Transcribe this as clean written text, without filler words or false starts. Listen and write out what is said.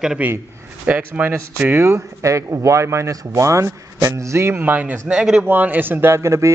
Going to be x minus 2, y minus 1, and z minus negative 1. Isn't that going to be